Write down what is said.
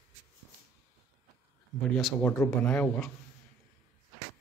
बढ़िया सा वार्डरोब बनाया हुआ।